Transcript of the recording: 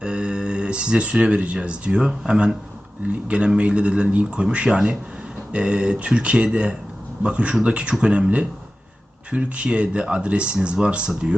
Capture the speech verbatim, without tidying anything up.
E, size süre vereceğiz diyor. Hemen gelen mailde de link koymuş. Yani e, Türkiye'de, bakın şuradaki çok önemli. Türkiye'de adresiniz varsa diyor.